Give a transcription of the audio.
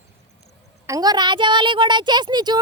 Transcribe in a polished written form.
అంగో రాజావాలి కూడా వచ్చేసింది.